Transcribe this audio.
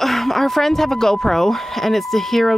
Our friends have a GoPro and it's the Hero